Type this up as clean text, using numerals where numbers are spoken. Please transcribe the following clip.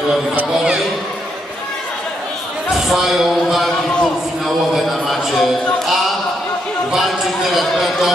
Wagowej. Trwają walki półfinałowe na macie A. Walczyć teraz będą.